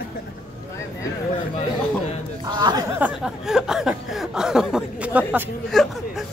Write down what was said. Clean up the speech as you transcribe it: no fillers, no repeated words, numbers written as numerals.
Oh my god.